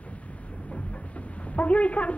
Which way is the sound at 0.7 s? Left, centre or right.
Left.